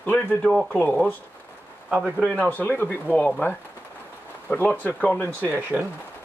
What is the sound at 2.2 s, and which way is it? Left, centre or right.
Speech, centre.